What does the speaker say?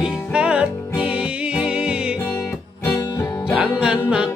Hati. Jangan.